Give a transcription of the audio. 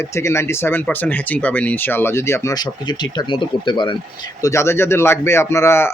থেকে 97% হ্যাচিং পাবেন ইনশাআল্লাহ, যদি আপনারা সব কিছু ঠিকঠাক মতো করতে পারেন। তো যাদের যাদের লাগবে আপনারা।